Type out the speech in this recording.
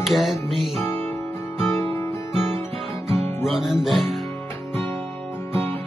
At me running there.